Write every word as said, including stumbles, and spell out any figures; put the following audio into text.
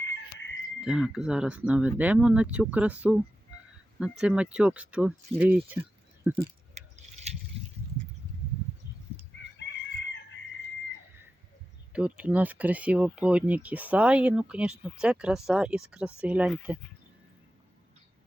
Так, зараз наведемо на цю красу, на це мацьобство. Дивіться. Тут у нас красиво плодники саї. Ну, звісно, це краса із краси. Гляньте.